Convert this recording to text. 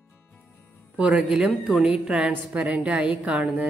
പുറകിലും തുണി ട്രാൻസ്പെറൻ്റായി കാണുന്നത്.